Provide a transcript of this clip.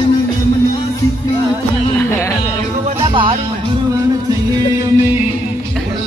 मेरे को बोला बाहर हूँ मैं।